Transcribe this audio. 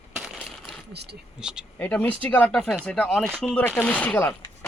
মিষ্টি। মিষ্টি। এটা মিষ্টি কালারটা ফ্রেন্ডস, এটা অনেক সুন্দর একটা মিষ্টি কালার।